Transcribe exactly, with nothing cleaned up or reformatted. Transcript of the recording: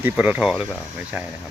ที่ปตทหรือเปล่าไม่ใช่นะครับ